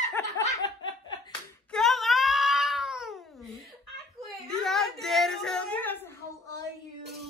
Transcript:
Come on! I quit. Dude, I'm dead as hell. Dude, I said, how are you?